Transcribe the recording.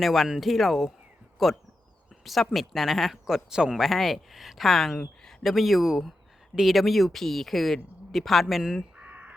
ในวันที่เรากด submit นะฮะ กดส่งไปให้ทาง DWP คือ Department